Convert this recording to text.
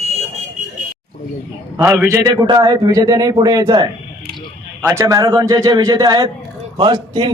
हा, विजेते कुठं आहेत? विजेत्याने पुढे यायचं आहे. आजच्या मॅरेथॉनचे जे विजेते आहेत, फर्स्ट तीन.